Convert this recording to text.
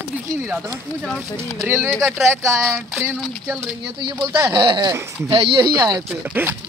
दिख ही नहीं रहा था। मैं पूछ रहा हूँ रेलवे का ट्रैक कहाँ है, ट्रेन उनकी चल रही है, तो ये बोलता है यही आए थे।